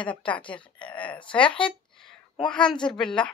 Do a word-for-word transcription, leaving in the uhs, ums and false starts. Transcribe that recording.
بتاعتي ساحت، وهنزل باللحمة.